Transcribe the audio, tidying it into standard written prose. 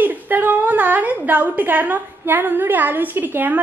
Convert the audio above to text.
ഇരുത്തണോന്നാണ് doubt. കാരണം ഞാൻ ഒന്നുകൂടി ആലോചിച്ചിട്ട് ക്യാമറ.